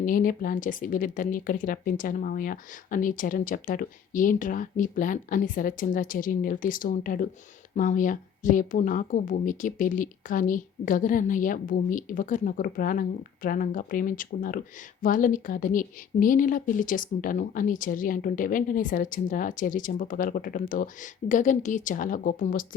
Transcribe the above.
నేనే ప్లాన్ చేసి వీళ్ళిద్దరిని ఇక్కడికి రప్పించాను మామయ్య అని చరణ్ చెప్తాడు. ఏంట్రా నీ ప్లాన్ అని శరత్చంద్ర చెర్రీని నిలదీస్తూ ఉంటాడు. మామయ్య, రేపు నాకు భూమికి పెళ్ళి, కానీ గగనన్నయ్య భూమి ఒకరినొకరు ప్రాణంగా ప్రేమించుకున్నారు. వాళ్ళని కాదని నేనెలా పెళ్లి చేసుకుంటాను అని చెర్రీ అంటుంటే వెంటనే శరత్చంద్ర చెర్రీ చెంప పగలగొట్టడంతో గగన్కి చాలా కోపం వస్తుంది.